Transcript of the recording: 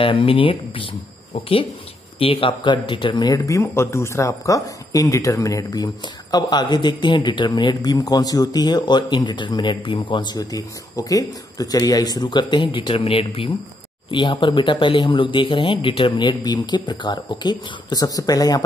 Minute beam. Okay, एक आपका determinate beam और दूसरा आपका इनडिटर्मिनेट बीम। अब आगे देखते हैं डिटर्मिनेट बीम कौन सी होती है और इनडिटर्मिनेट बीम कौन सी होती है। ओके, तो चलिए आइए शुरू करते हैं डिटर्मिनेट बीम। तो यहाँ पर बेटा पहले हम लोग देख रहे हैं डिटर्मिनेट बीम के प्रकार। ओके, तो सबसे पहला यहाँ पर